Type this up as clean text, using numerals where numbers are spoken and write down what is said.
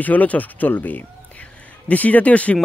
হলেও চলবে। দেশি জাতীয় শিং।